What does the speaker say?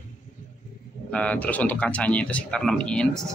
Terus untuk kacanya itu sekitar 6 inch.